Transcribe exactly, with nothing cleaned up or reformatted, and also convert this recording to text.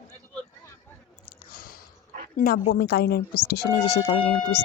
নামবো আমি কালীনারায়ণপুর স্টেশনে, যে সেই কালীনারায়ণপুর।